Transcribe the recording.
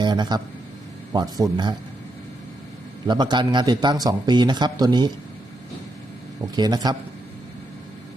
ร์นะครับ ปลอดฝุ่นนะฮะ รับประกันงานติดตั้ง 2 ปีนะครับ ตัวนี้ โอเคนะครับ